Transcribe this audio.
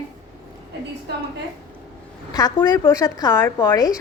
This তো আমাকে। ঠাকুরের প্রসাদ খাওয়ার পরে।